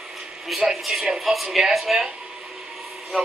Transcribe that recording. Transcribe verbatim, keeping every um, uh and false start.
Would you like to teach me how to pump some gas, man? You know,